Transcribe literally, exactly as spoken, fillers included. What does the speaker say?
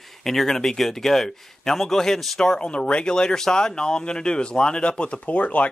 and you're gonna be good to go. Now I'm gonna go ahead and start on the regulator side, and all I'm gonna do is line it up with the port like